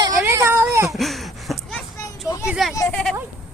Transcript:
Evet abi. Çok güzel.